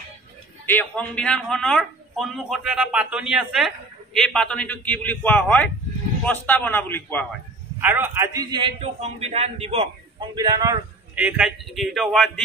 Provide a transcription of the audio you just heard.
এই সংবিধানখনৰ সন্মুখতো এটা পাতনি আছে। এই পাতনিটোক কি বুলি কোৱা হয়? প্ৰস্তাৱনা বুলি কোৱা হয়। আৰু আজি যিহেতু সংবিধান দিৱস, সংবিধানৰ এই গৃহীত হোৱা দিন।